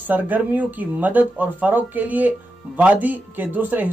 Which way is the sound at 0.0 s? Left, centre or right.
Right.